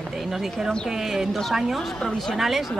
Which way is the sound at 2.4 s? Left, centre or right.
Centre.